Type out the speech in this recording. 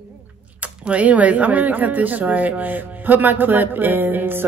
Well, anyways, I'm gonna cut this short, put my clip in.